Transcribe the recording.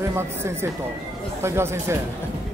末先生と滝川先生。